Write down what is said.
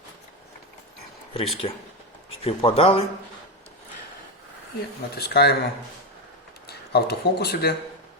Риски співпадали. І натискаємо, автофокус іде.